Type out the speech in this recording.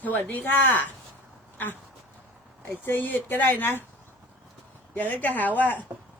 สวัสดีค่ะ อ่ะ ไอ้เสื้อยืดก็ได้นะ เดี๋ยวจะหาว่า